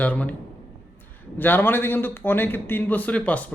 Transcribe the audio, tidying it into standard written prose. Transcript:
জার্মানিতে কিন্তু অনেকে 3 বছরে পাসপোর্ট।